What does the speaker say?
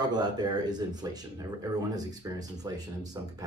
Struggle out there is inflation. Everyone has experienced inflation in some capacity.